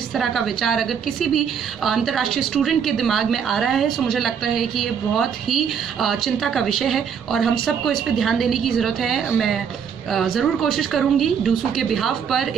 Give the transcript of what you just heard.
इस तरह का विचार अगर किसी भी अंतर्राष्ट्रीय स्टूडेंट के दिमाग में आ रहा है तो मुझे लगता है कि ये बहुत ही चिंता का विषय है और हम सबको इस पर ध्यान देने की ज़रूरत है। मैं ज़रूर कोशिश करूँगी डूसू के बिहाफ पर।